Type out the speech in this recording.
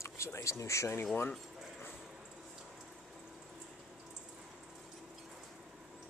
It's a nice new shiny one.